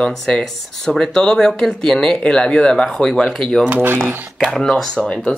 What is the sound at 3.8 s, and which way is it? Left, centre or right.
Speech, right.